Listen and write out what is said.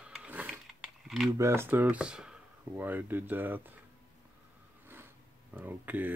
You bastards, why you did that? Okay,